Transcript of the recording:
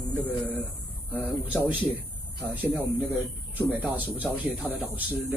那个吴钊燮啊，现在我们那个驻美大使吴钊燮，他的老师。